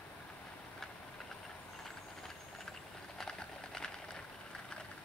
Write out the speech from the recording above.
(no speech)